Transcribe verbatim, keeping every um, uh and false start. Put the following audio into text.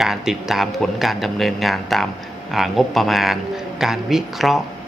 การติดตามผลการดำเนินงานตาม งบประมาณ การวิเคราะห์